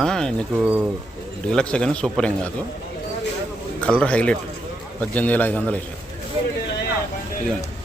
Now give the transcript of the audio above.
నీకు డీలక్స్ కానీ సూపర్ ఏం కాదు, కలర్ హైలైట్. 18,500 వేసారు. ఇదిగోండి.